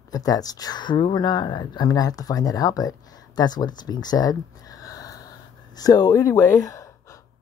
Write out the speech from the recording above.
If that's true or not, I mean, I have to find that out, but that's what it's being said. So anyway,